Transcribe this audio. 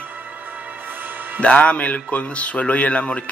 Dame el consuelo y el amor.